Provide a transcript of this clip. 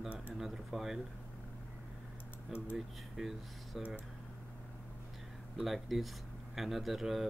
Another file which is like this, another.